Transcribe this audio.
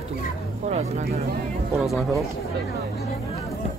Xo'rozini qarab. Xo'rozini qarab.